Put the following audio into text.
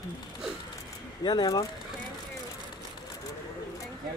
Yeah, Neha ma'am.